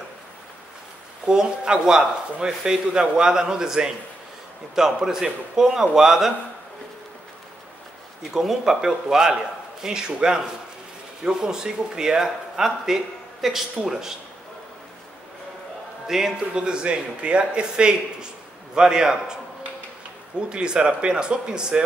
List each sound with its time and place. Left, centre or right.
1.2 s speech: centre
8.2 s speech: centre
16.1 s speech: centre
20.3 s speech: centre